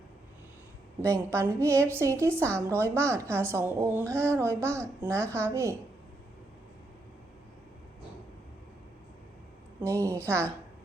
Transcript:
แบ่งปันพี่ FC ที่ 300 บาทค่ะ2องค์500 บาทนะคะพี่ นี่ค่ะ